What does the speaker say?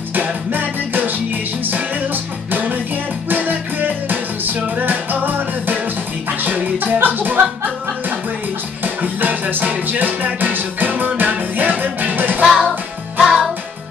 He's got mad negotiation skills. Gonna get with our creditors and sort out all the bills. He can show you taxes won't go to waste. He loves our city just like you, so come on down and help him do it. Oh, oh.